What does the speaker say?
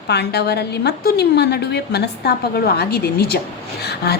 ಪಾಂಡವರಲ್ಲಿ ಮತ್ತು ನಿಮ್ಮ ನಡುವೆ ಮನಸ್ತಾಪಗಳು ಆಗಿದೆ ನಿಜ.